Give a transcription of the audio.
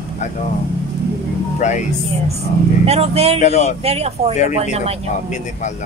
Ano, price. Yes. Okay. Pero very, Pero very affordable very naman yung minimal.